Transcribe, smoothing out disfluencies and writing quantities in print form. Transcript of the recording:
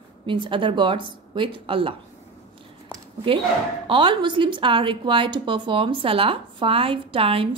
Means other gods with Allah. Okay. All Muslims are required to perform Salah 5 times.